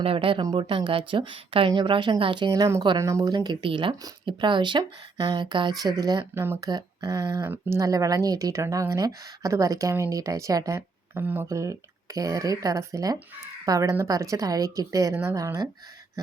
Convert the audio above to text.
ഇവിടെ റംബൂട്ടാൻ കാച്ചു. കഴിഞ്ഞ പ്രാവശ്യം കാച്ചെങ്കിലും നമുക്ക് ഒരെണ്ണം പോലും കിട്ടിയില്ല. ഇപ്രാവശ്യം കാച്ചതിൽ നമുക്ക് നല്ല വിളഞ്ഞ് കിട്ടിയിട്ടുണ്ട്. അങ്ങനെ അത് പറിക്കാൻ വേണ്ടിയിട്ടാണ് ചേട്ടൻ മുകളിൽ കയറി ടെറസിൽ. അപ്പോൾ അവിടെ നിന്ന് പറിച്ച് താഴേക്ക് ഇട്ട് തരുന്നതാണ്.